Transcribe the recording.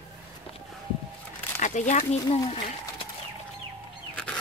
อาจจะยากนิดนึงนะคะ